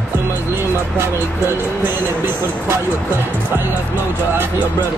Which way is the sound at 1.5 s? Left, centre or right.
Right.